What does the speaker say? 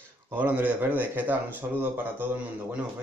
Hola Androides Verdes, ¿qué tal? Un saludo para todo el mundo. Bueno, os